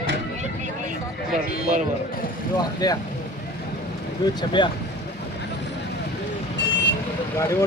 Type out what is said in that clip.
बरं बरं बरं. यो आपल्या, यो छब्या गाडीवर.